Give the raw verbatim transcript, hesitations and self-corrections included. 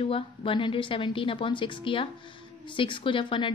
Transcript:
हुआ one hundred seventeen upon six किया, six को जब वन।